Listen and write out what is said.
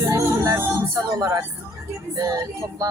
Yönetimler kurumsal olarak toplandı.